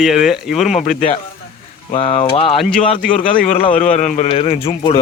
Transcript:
முடியாது. இவரும் அப்படித்தான். 5 வாரத்துக்கு ஒருக்கா தான் இவரெல்லாம் வருவார் நண்பர்களே. இருங்க, ஜூம் போடு.